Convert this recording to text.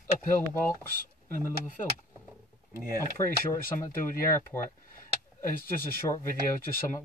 A pillbox in the middle of a field. Yeah. I'm pretty sure it's something to do with the airport. It's just a short video, just something.